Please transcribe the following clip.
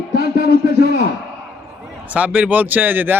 টান টান উত্তেজনা। সাব্বির বলছে যে দেখ।